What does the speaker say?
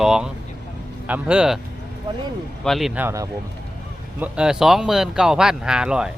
2อำเภอ วาลิน วารินเฮานะครับผม29,500